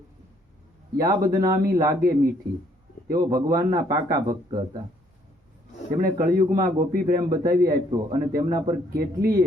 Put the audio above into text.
યા બદનામી લાગે મીઠી. તેઓ ભગવાનના પાકા ભક્ત હતા. તેમણે કળિયુગમાં ગોપી પ્રેમ બતાવી આપ્યો અને તેમના પર કેટલીય.